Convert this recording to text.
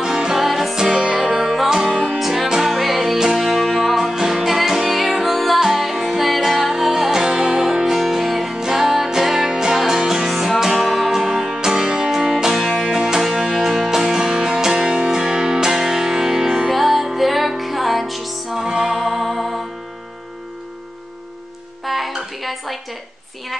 But I sit alone, turn my radio on, and I hear my life played out in another country song. In another country song. Bye, I hope you guys liked it. See you next